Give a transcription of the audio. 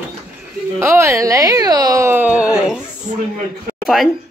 Oh, and Lego. Fun.